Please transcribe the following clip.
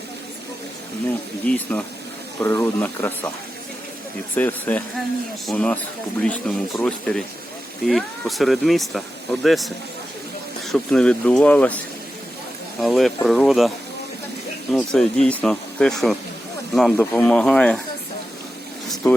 Ну, дійсно природна краса. І це все у нас в публічному просторі. І посеред міста Одеси, щоб не відбувалось, але природа, ну, це дійсно те, що нам допомагає.